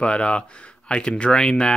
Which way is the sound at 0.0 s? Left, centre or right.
Centre.